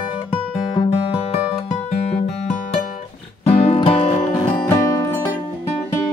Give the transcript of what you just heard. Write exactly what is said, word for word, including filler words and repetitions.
(no speech)